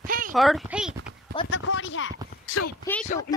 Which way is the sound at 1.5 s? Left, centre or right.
Left.